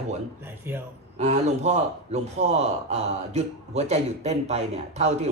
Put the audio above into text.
หน หลายเที่ยว หลวงพ่อหยุดหัวใจหยุดเต้นไปเนี่ย เท่าที่